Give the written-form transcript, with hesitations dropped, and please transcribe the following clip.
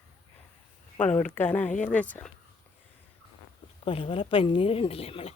വിളവെടുക്കാനായി ഏകദേശം. കൊല കൊല പന്നീരുണ്ടല്ലേ നമ്മളെ.